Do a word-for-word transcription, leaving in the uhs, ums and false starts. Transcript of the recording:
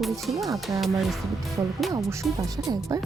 করেছিল। আপনারা আমার রেসিপিটি ফলো করে অবশ্যই বাসায় একবার।